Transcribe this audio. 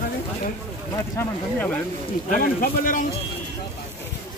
माथि सामान छ नि। सबै लिएर आउनु।